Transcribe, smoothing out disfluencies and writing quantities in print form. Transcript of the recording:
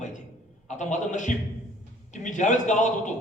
पाहिजे. आता माझं नशीब की मी ज्यावेळेस गावात होतो.